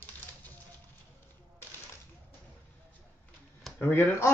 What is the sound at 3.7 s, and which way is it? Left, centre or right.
Speech, left.